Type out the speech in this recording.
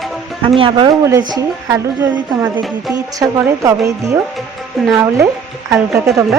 আমি আবারও বলেছি, আলু যদি তোমাদের দিতে ইচ্ছা করে তবেই দিও, না হলে আলুটাকে তোমরা।